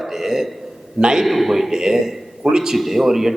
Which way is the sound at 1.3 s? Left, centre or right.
Centre.